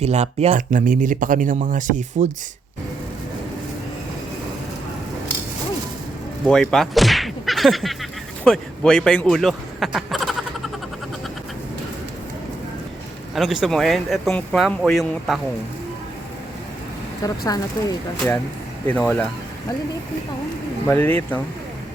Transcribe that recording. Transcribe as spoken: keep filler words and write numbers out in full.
Tilapia at namimili pa kami ng mga seafoods. Buhay pa? Buhay, buhay pa yung ulo. Anong gusto mo? Eh, etong clam o yung tahong? Sarap sana to eh. Kasi Ayan, tinola. maliliit yung tahong. Maliliit, no?